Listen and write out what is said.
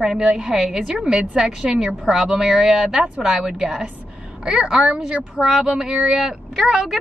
Friend and be like, hey, is your midsection your problem area? That's what I would guess. Are your arms your problem area? Girl, get